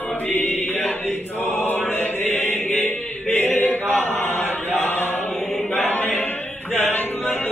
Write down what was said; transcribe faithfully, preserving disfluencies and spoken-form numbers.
भी यदि छोड़ देंगे फिर कहाँ जाऊंगा मैं। जन्म।